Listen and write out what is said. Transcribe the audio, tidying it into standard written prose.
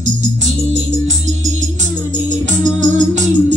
நீ இன்றி நானேதான்.